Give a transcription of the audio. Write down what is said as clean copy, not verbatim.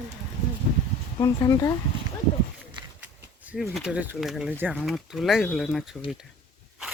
কোনখানটা? সে ভিতরে চলে গেল, যা আমার তোলাই হলো না ছবিটা।